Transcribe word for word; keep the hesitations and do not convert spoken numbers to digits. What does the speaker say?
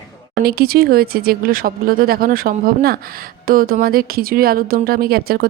অনেক কিছুই হয়েছে যেগুলো সবগুলো তো দেখানো সম্ভব না। তো তোমাদের খিচুড়ি আলুর দমটা আমি ক্যাপচার করতে।